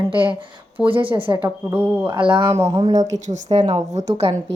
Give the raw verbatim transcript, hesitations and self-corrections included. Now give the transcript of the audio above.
అంటే పూజ చేసేటప్పుడు అలా మొహంలోకి చూస్తే నవ్వుతూ కనిపి.